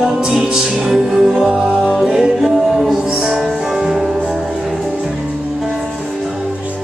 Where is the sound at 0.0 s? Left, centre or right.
Centre.